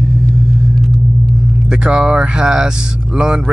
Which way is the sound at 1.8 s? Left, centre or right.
Centre.